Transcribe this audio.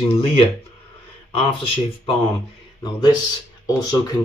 Leer Aftershave Balm. Now this also